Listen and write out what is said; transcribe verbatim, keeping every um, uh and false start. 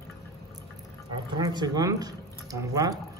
À trente secondes, on va.